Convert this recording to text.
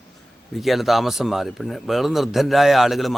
വിൽക്കാനുള്ള താമസം മാറി. പിന്നെ വേറെ നിർദ്ധനരായ ആളുകൾ.